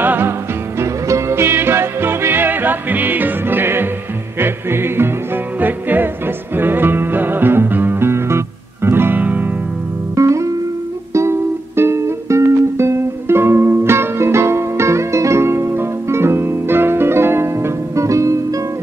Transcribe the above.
Y no estuviera triste, qué triste que es la espera.